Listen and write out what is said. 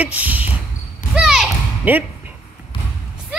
1、2。